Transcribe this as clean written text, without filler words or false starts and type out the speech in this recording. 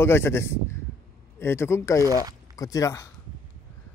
会社です。今回はこちら。